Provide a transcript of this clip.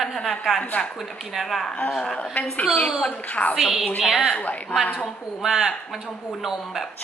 นันทนาการจากคุณอภินรา เออเป็นสีที่คนขาวชมพู สีเนี้ย ใช้สวยมาก มันชมพูมาก มันชมพูนมแบบ